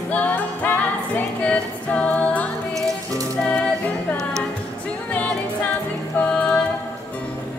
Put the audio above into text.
Love has taken its toll on me. She said goodbye too many times before.